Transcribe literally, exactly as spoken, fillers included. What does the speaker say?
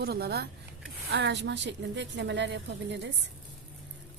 Buralara aranjman şeklinde eklemeler yapabiliriz.